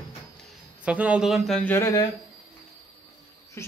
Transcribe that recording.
Satın aldığım tencere de şu.